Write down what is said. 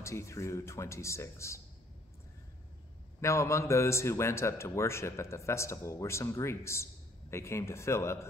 Through 26. Now among those who went up to worship at the festival were some Greeks. They came to Philip,